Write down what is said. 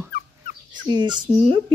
Si Snoopy.